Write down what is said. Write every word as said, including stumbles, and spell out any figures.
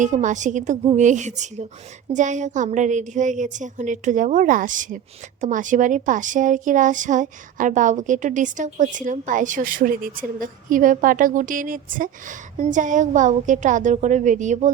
এদিকে মাসি কিন্তু ঘুমিয়ে গেছিলো। যাই হোক, আমরা রেডি হয়ে গেছি, এখন একটু যাবো রাসে। তো মাসি বাড়ির পাশে আর কি রাস হয়। আর বাবুকে একটু ডিস্টার্ব করছিলাম, পায়ে সুড়সুড়ি দিচ্ছিলাম, দেখো কীভাবে পাটা গুটিয়ে নিচ্ছে। যাই হোক, বাবুকে একটু আদর করে বেরিয়ে পড়লাম।